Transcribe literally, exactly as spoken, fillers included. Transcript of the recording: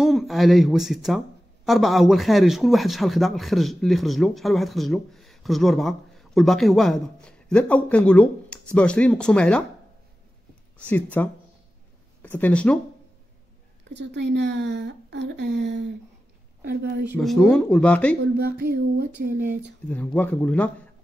عليه هو ستة، أربعة هو الخارج، كل واحد شحال خدا الخرج اللي خرج له، شحال واحد خرج له؟ خرج له أربعة، والباقي هو هذا. إذا أو كنقولوا سبعة وعشرين مقسومة على ستة كتعطينا شنو؟ كتعطينا أربعة وعشرون، والباقي والباقي هو ثلاثة. إذا هو كنقولوا هنا.